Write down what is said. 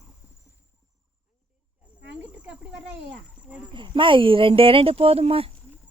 அங்கிட்டு இருக்கு, அப்படி வர்றையா? அம்மா, ரெண்டே ரெண்டு போதும்மா.